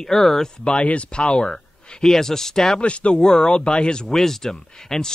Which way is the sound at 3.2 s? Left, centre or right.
Left.